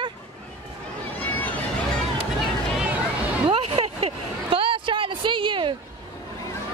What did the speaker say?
What? Buzz trying to see you.